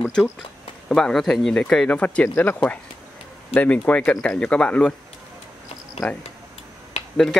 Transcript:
Một chút, các bạn có thể nhìn thấy cây nó phát triển rất là khỏe. Đây mình quay cận cảnh cho các bạn luôn. Đấy. Đơn.